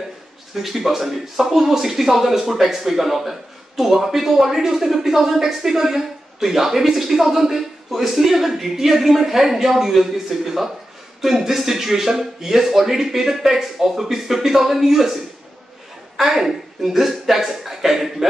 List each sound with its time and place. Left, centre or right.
0.6 s speech: centre
16.2 s speech: centre